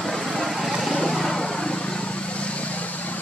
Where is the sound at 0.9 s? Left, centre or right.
Centre; by 3.2 s left.